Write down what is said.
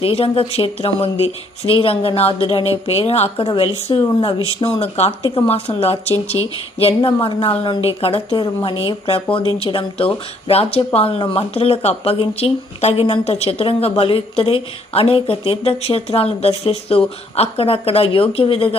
శ్రీరంగ క్షేత్రం ఉంది. శ్రీరంగనాథుడనే పేరు అక్కడ వెలిసి ఉన్న విష్ణువును కార్తీక మాసంలో అర్చించి జన్మ మరణాల నుండి కడతేరుమని ప్రబోధించడంతో రాజ్యపాలన మంత్రులకు అప్పగించి తగినంత చతురంగ బలయుక్తుడై అనేక తీర్థక్షేత్రాలను దర్శిస్తూ అక్కడక్కడ యోగ్య విధిగా.